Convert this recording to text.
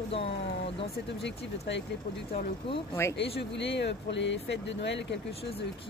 Dans cet objectif de travailler avec les producteurs locaux. Oui. Et je voulais pour les fêtes de Noël quelque chose qui